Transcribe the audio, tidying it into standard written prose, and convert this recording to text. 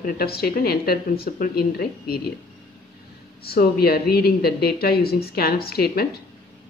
Printf statement, enter principal in rate period. So we are reading the data using scanf statement.